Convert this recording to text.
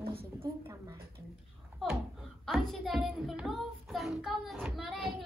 19 kan maken. Oh, als je daarin gelooft, dan kan het, maar eigenlijk.